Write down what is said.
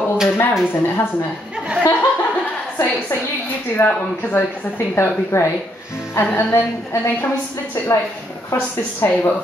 All the Marys in it, hasn't it? So you do that one because I think that would be great. And then can we split it like across this table?